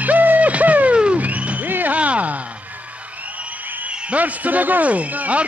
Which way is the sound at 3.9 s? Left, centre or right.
Right.